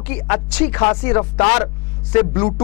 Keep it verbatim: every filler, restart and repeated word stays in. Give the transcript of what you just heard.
की अच्छी खासी रफ्तार से ब्लूटूथ।